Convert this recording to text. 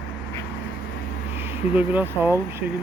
Su da biraz havalı bir şekilde.